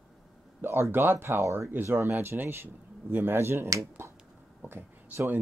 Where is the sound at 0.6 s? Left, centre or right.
Right.